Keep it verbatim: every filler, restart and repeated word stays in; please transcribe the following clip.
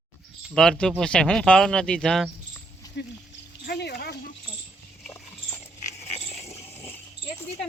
ભરતું પૂછે હું ભાવ ન દીધા. એક દી.